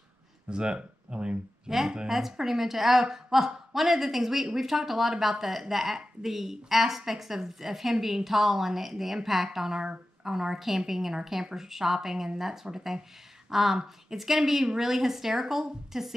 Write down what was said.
Is that, I mean, is there anything Yeah, that's else? pretty much it. Oh, well, one of the things we've talked a lot about the aspects of him being tall and the impact on our camping and our camper shopping and that sort of thing. It's going to be really hysterical to see.